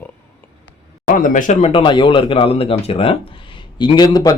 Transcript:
அந்த மெஷர்மெண்ட்டும் நான் எவ்வளோ இருக்குன்னு அளந்து காமிச்சிடுறேன். இங்கேருந்து.